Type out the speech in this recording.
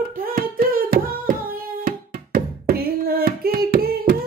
उठत धाया, किलक।